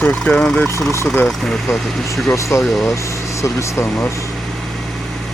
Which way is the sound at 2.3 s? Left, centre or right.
Left.